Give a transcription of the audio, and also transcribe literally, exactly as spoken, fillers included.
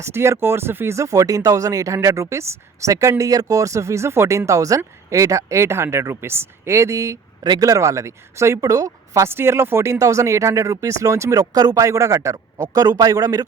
First year course fee fourteen thousand eight hundred rupees, second year course fee fourteen thousand eight eight hundred rupees. ఏది regular వాళ్ళది. So ఇప్పుడు first ఇయర్లో fourteen thousand eight hundred రూపీస్లోంచి మీరు ఒక్క రూపాయి కూడా కట్టరు, ఒక్క రూపాయి కూడా మీరు.